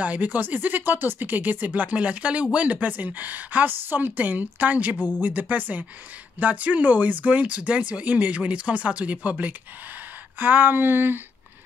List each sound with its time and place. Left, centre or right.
0.0 s speech: right
4.9 s speech: centre
5.2 s speech: right